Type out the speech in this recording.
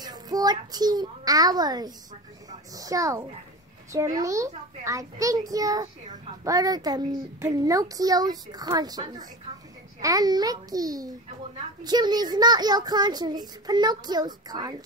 14 hours. So, Jiminy, I think you're better than Pinocchio's conscience. And Mickey. Jiminy's not your conscience, it's Pinocchio's conscience.